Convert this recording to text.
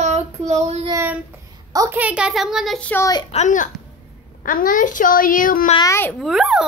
Close them. Okay, guys, I'm gonna show you my room.